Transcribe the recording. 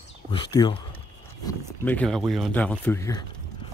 We're still making our way on down through here.